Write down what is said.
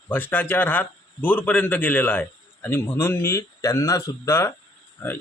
भ्रष्टाचार हा दूरपर्यंत गेलेला आहे आणि म्हणून मी त्यांनासुद्धा.